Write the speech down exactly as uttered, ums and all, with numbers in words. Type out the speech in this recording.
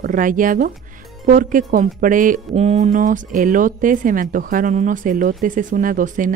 Rallado, porque compré unos elotes, se me antojaron unos elotes, es una docena.